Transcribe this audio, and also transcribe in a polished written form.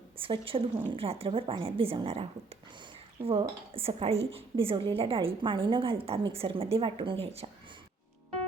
स्वच्छ धुवून रात्रभर पाण्यात भिजवणार आहोत व सकाळी भिजवलेल्या डाळी पाणी न घालता मिक्सरमध्ये वाटून घ्यायच्या.